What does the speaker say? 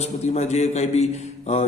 વનસ્પતિમાં જે કાંઈ બી.